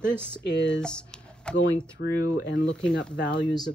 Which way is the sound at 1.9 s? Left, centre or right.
Left.